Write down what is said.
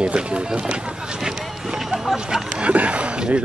Meter kijken. Nee.